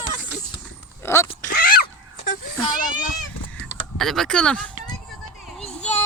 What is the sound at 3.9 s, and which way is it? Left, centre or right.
Speech, centre.